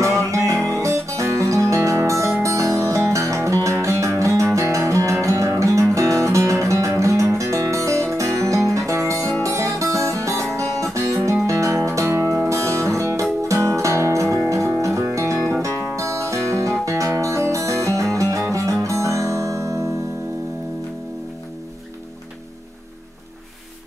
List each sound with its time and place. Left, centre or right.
0.0 s music: right